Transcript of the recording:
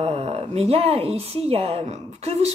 Mais il y a ici, il y a, que vous